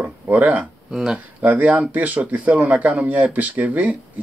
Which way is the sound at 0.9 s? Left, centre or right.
Centre.